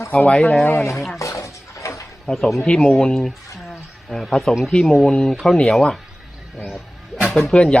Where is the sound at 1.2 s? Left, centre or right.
Left.